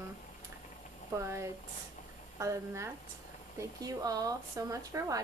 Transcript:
But other than that, thank you all so much for watching.